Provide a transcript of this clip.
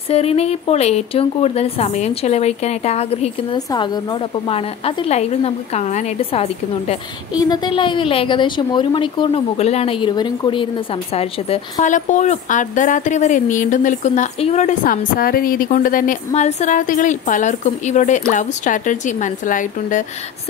Serena ഇപ്പോൾ ഏറ്റവും കൂടുതൽ സമയം ചെലവഴിക്കാനായിട്ട് ആഗ്രഹിക്കുന്നത് സാഗറിനോടൊപ്പമാണ്. അത് ലൈവിൽ നമുക്ക് കാണാനായിട്ട് സാധിക്കുന്നുണ്ട്. ഇന്നത്തെ ലൈവിൽ ഏകദേശം 1 മണിക്കൂറിന് മുകളിലാണ് ഇരുവരും കൂടിയിരുന്ന് സംസാരിച്ചത്. പലപ്പോഴും അർദ്ധരാത്രി വരെ നീണ്ടു നിൽക്കുന്ന ഇവരുടെ സംസാര രീതി കൊണ്ട് തന്നെ മത്സരാർത്ഥികളിൽ പലർക്കും ഇവരുടെ ലവ് സ്ട്രാറ്റജി മനസ്സിലായിട്ടുണ്ട്.